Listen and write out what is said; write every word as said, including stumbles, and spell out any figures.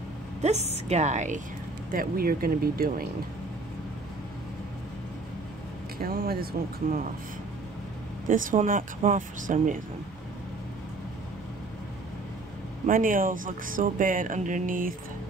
This guy that we are gonna be doing. Okay, I don't know why this won't come off. This will not come off for some reason. My nails look so bad underneath.